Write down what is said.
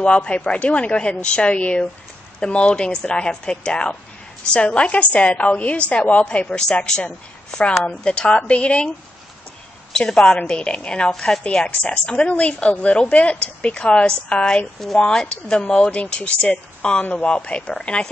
Wallpaper, I do want to go ahead and show you the moldings that I have picked out. So like I said, I'll use that wallpaper section from the top beading to the bottom beading, and I'll cut the excess. I'm going to leave a little bit because I want the molding to sit on the wallpaper, and I